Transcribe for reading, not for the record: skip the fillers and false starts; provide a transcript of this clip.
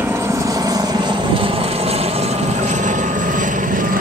(no speech)